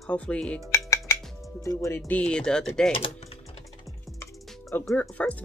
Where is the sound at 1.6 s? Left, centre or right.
Left.